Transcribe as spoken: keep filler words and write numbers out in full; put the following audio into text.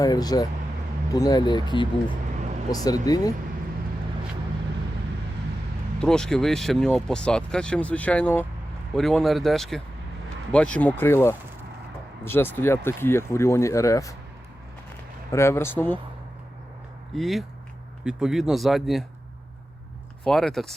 Вже тунелі, який був посередині. Трошки вище в нього посадка, ніж звичайного Оріона РДшки. Бачимо, крила вже стоять такі, як в Оріоні Р Ф реверсному. І, відповідно, задні фари так.